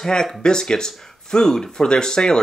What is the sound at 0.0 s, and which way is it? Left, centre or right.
Speech, centre.